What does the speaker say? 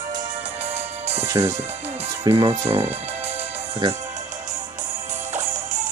Which one is it? It's female, so okay.